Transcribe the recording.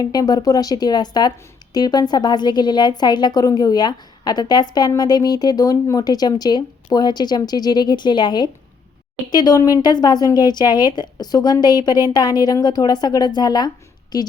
भरपूर असे तीळ असतात. तीळ पण भाजले गेलेले आहेत, साईडला करून घेऊया. आता त्याच पॅनमध्ये मी इथे 2 मोठे चमचे पोह्याचे चमचे जिरे घेतलेले आहेत. 1 ते 2 मिनिटच भाजून घ्यायचे आहेत, सुगंध येईपर्यंत आणि रंग थोडासा गडद झाला की.